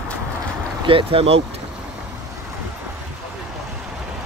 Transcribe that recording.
Get him out.